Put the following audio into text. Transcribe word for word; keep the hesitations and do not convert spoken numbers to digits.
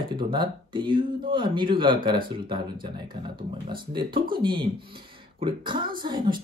けどなっていうのは見る側からするとあるんじゃないかなと思います。で、特にこれ関西の人